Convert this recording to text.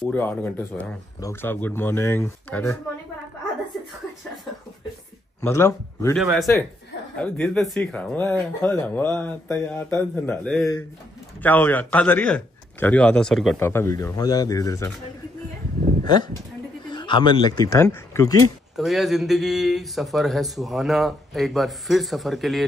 पूरे 8 घंटे सोया हूँ। डॉक्टर साहब गुड मॉर्निंग। अरे गुड मॉर्निंग, पर आपका आधा से तो कट रहा था ऊपर से। मतलब वीडियो में ऐसे अभी धीरे धीरे सीख रहा हूँ मैं, हो जाऊंगा तैयार, टेंशन ना ले। क्या हो गया, कहाँ जा रही है? कह रही हूँ आधा सर कटा था वीडियो में, हो जाएगा धीरे धीरे सर। ठंड कितनी है? हैं? ठंड कितनी है? हमें नहीं लगती ठंड क्योंकि तो भैया जिंदगी सफ़र है सुहाना, एक बार फिर सफ़र के लिए।